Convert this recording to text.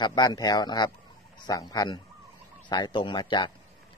ครับบ้านแพ้วนะครับ สั่งพันธุ์ สายตรงมาจาก